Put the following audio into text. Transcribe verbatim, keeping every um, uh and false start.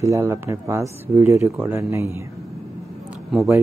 फ़िलहाल अपने पास video recorder नहीं है। मोबाइल।